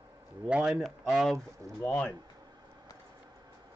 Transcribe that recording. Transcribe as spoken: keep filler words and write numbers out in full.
One of one.